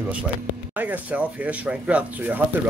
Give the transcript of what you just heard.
Like itself here shrink wrapped, so you have to.